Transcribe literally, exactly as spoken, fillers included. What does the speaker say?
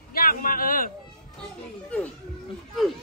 ยากมาเออ